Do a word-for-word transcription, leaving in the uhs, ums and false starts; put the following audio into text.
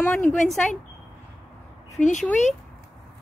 Come on, you go inside. Finish we.